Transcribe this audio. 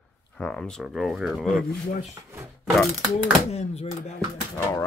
Huh, I'm just gonna go over here and look. You watch the floor ends right about where that. All right.